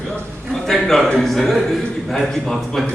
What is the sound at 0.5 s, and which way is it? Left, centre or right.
A man's voice, centre.